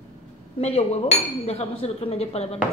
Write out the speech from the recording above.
Medio huevo, dejamos el otro medio para barniz.